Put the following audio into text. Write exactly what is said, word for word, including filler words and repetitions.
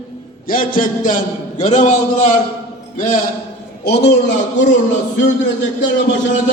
Gerçekten görev aldılar ve onurla, gururla sürdürecekler ve başaracaklar.